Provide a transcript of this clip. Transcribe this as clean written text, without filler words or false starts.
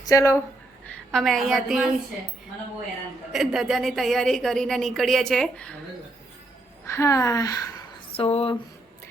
ચલો, અમે અહીંયાથી મને બહુ હેરાન કરે. ધજાની તૈયારી કરીને નીકળીએ છીએ. હા, સો.